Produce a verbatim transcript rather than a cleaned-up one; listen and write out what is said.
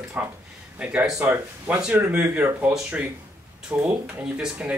Pump. Okay, so once you remove your upholstery tool and you disconnect